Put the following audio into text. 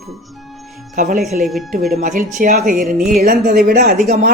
கவலைகளை விட்டுவிடு, மகிழ்ச்சியாக இரு. நீ இழந்ததை விட அதிகமான.